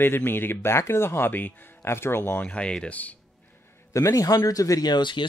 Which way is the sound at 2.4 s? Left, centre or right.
Centre.